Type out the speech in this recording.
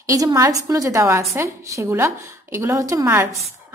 এই যে মার্কসগুলো যে দেওয়া আছে এগুলো হচ্ছে মার্কস।